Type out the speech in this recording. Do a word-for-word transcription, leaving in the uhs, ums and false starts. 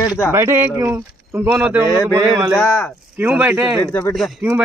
बैठ जा। बैठे हैं क्यों? तुम कौन होते हो हम लोग को बोलने वाले? क्यों बैठे? बैठ जा, बैठ जा। क्यों?